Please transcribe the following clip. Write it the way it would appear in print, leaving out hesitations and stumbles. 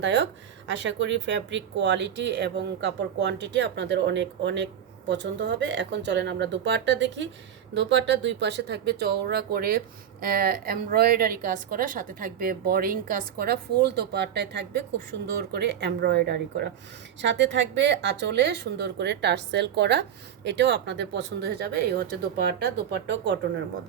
আরামদায়ক। আশা করি fabric quality এবং কাপড় কোয়ান্টিটি আপনাদের অনেক অনেক পছন্দ হবে। এখন চলেন আমরা দোপাট্টা দেখি। দোপাট্টা দুই পাশে থাকবে চওড়া করে এমব্রয়ডারি কাজ করা, সাথে থাকবে বোরিং কাজ করা। ফুল দোপাট্টায় থাকবে খুব সুন্দর করে এমব্রয়ডারি করা, সাথে থাকবে আঁচলে সুন্দর করে টার্সেল করা। এটাও আপনাদের পছন্দ হয়ে যাবে। এই হচ্ছে দোপাট্টা, দোপাট্টাও কটনের মধ্যে।